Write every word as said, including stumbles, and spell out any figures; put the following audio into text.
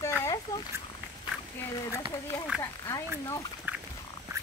Eso, que desde hace días está, ay no.